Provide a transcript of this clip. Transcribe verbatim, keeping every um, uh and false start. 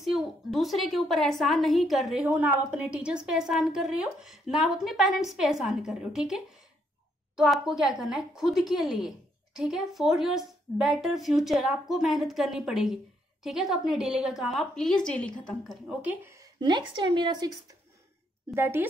दूसरे के ऊपर एहसान नहीं कर रहे हो, ना आप अपने टीचर्स पे एहसान कर रहे हो, ना आप अपने पेरेंट्स पे एहसान कर रहे हो, ठीक है। तो आपको क्या करना है, खुद के लिए, ठीक है, for your better future आपको मेहनत करनी पड़ेगी, ठीक है। तो अपने डेली का काम आप प्लीज डेली खत्म करें, ओके। नेक्स्ट है मेरा sixth, that is.